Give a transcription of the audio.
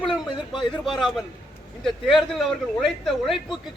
எதிர்பாராமல் இந்த தேர்தலில் அவர்கள் உழைத்த உழைப்புக்கு.